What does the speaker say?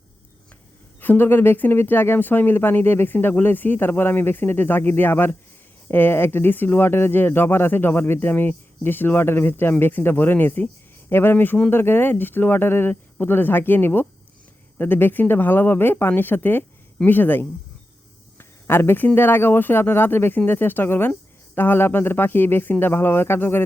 সুন্দর করে ভ্যাকসিনের ভিতরে আগে আমি 6 মিলি পানি দিয়ে ভ্যাকসিনটা গুলেছি। তারপর আমি ভ্যাকসিনটা ঝাঁকি দিয়ে আবার একটা ডিস্টিল ওয়াটারের যে ডবার আছে, ডবার ভিতরে আমি ডিস্টিল ওয়াটারের ভিতরে আমি ভ্যাকসিনটা ভরে নিয়েছি। এবার আমি সুন্দর করে ডিস্টিল ওয়াটারের বোতলটা ঝাঁকিয়ে নিব, যাতে ভ্যাকসিনটা ভালোভাবে পানির সাথে মিশে যায়। আর ভ্যাকসিন দেওয়ার আগে অবশ্যই আপনার রাত্রে ভ্যাকসিন দেওয়ার চেষ্টা করবেন, তাহলে আপনাদের পাখি ভ্যাকসিনটা ভালোভাবে কার্যকরী।